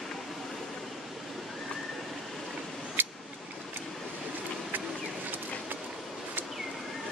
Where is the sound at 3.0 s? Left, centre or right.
Right.